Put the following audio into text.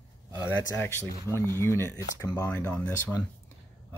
That's actually one unit. It's combined on this one.